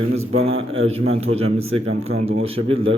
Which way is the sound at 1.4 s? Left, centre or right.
Right.